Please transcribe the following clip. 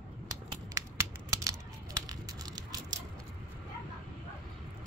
(no speech)